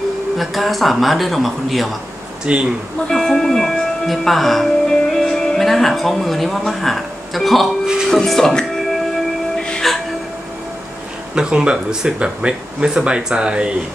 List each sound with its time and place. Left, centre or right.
0.4 s speech: centre
2.5 s speech: centre
3.1 s speech: centre
9.6 s music: centre
11.3 s speech: centre